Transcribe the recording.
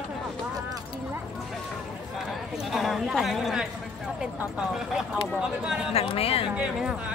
น้ำใส่ให้ไหม ถ้าเป็นต่อต่อไม่ตอบอ หนักไหมอ่ะ ไม่หนัก